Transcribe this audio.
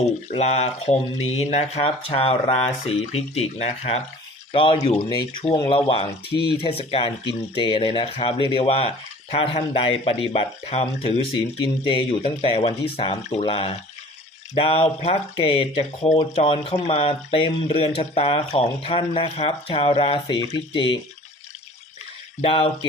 ตุลาคมนี้นะครับ ชาวราศีพิจิกนะครับ ก็อยู่ในช่วงระหว่างที่เทศกาลกินเจเลยนะครับ เรียกได้ว่าถ้าท่านใดปฏิบัติธรรมถือศีลกินเจอยู่ตั้งแต่วันที่ 3 ตุลา ดาวพระเกตจะโคจรเข้ามาเต็มเรือนชะตาของท่านนะครับ ชาวราศีพิจิก ดาวเก